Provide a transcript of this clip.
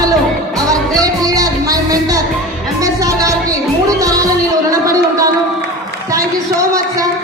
Our great leader, my mentor MSR గారికి మూడు తరాలు నేను రుణపడి ఉంటాను. Thank you so much, sir.